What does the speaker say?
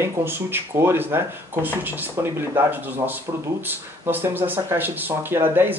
Consulte cores, né? Consulte disponibilidade dos nossos produtos. Nós temos essa caixa de som aqui, ela é 10